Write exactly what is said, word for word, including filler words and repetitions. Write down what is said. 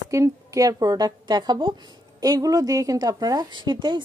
Skin care product দেখাবো। এইগুলো দিয়ে কিন্তু আপনারা শীতে।